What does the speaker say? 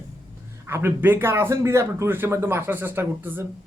আপনি বেকার আছেন বিধে আপনি ট্যুরিস্টের মাধ্যমে আসার চেষ্টা করতেছেন।